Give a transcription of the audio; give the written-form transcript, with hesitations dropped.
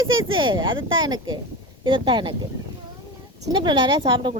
Size. அதுதான் எனக்கு, இதைத்தான் எனக்கு. சின்ன பிள்ளை நிறையா சாப்பிடக்கூடாது.